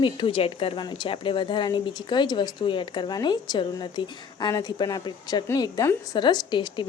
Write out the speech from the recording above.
મીઠું જ એડ કરવાનું છે. આપણે વધારાની બીજી કંઈ જ વસ્તુ એડ કરવાની જરૂર નથી. આનાથી પણ આપણી ચટણી એકદમ સરસ ટેસ્ટી.